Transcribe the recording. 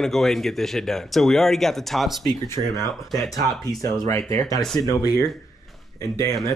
Gonna go ahead and get this shit done. So we already got the top speaker trim out. That top piece that was right there. Got it sitting over here. And damn, that